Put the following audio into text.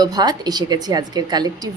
প্রভাত, এসে গেছি আজকের কালেকটিভ।